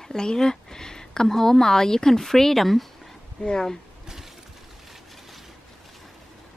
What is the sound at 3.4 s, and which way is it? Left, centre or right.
Speech, left.